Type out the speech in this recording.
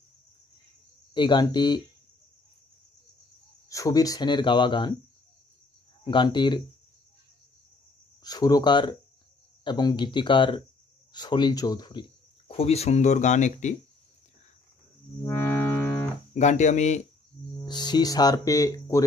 এই গানটি সুবীর সেনের গাওয়া গান। গানটির সুরকার এবং গীতিকার সলিল চৌধুরী। খুবই সুন্দর গান একটি। গানটি আমি সি শার্পে করে।